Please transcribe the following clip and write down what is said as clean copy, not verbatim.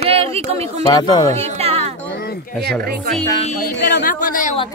Qué rico mi comida Para todos. Favorita. Eso le gusta. Sí, pero más cuando hay aguacate.